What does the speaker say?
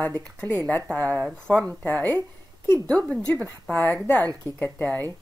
هذيك القليلة تاع الفرن تاعي كي تذوب نجيب نحطها هكذا على الكيكه تاعي.